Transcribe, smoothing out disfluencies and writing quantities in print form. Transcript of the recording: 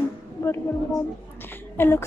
Very, very warm. It looks